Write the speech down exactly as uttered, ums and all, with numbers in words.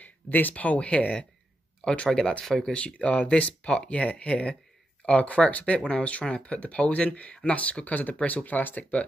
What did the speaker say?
This pole here, I'll try to get that to focus. Uh, this part yeah here uh, cracked a bit when I was trying to put the poles in, and that's because of the brittle plastic, but